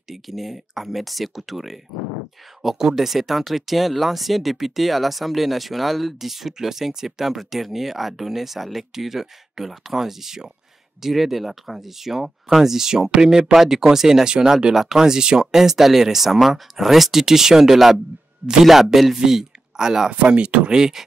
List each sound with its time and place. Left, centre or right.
0.1 s speech: centre
20.1 s speech: right
20.7 s speech: centre